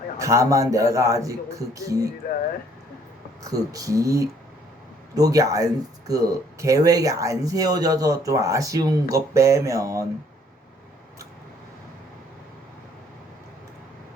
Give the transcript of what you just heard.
다만 내가 아직 그 기록이 안, 그 계획이 안 세워져서 좀 아쉬운 거 빼면.